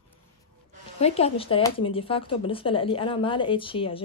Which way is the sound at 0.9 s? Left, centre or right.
Centre.